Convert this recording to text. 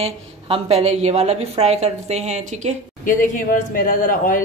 हम पहले ये वाला भी फ्राई करते हैं, ठीक है। ये देखिए व्यूअर्स, मेरा ज़रा ऑयल।